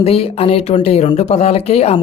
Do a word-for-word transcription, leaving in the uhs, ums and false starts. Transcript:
అనేటువంటి రెండు పదాలకి ఆ.